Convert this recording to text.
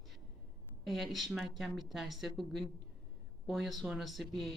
Eğer işim erken biterse bugün boya sonrası bir